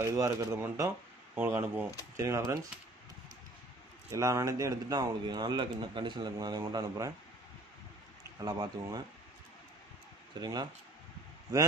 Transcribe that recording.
இதுவாக இருக்கிறத மட்டும் உங்களுக்கு அனுப்புவோம். சரிங்களா ஃப்ரெண்ட்ஸ்? எல்லா நாணயத்தையும் எடுத்துகிட்டு உங்களுக்கு நல்ல கண்டிஷனில் இருக்க நாணயம் மட்டும் அனுப்புகிறேன். நல்லா பார்த்துக்கோங்க. சரிங்களா?